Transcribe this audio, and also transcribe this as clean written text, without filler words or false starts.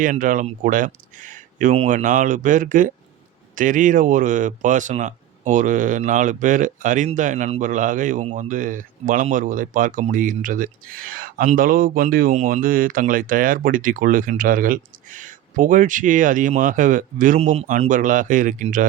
என்றாலும் கூட இவங்க 4 பேருக்கு தெரிகிற ஒரு பர்சனாக, ஒரு 4 பேர் அறிந்த நண்பர்களாக இவங்க வந்து வலம் வருவதை பார்க்க முடிகின்றது. அந்த அளவுக்கு வந்து இவங்க வந்து தங்களை தயார்படுத்தி கொள்ளுகின்றார்கள். புகழ்ச்சியை அதிகமாக விரும்பும் அன்பர்களாக இருக்கின்றார்.